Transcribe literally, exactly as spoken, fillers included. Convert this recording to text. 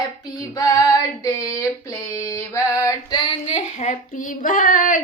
Happy birthday play button, happy birthday.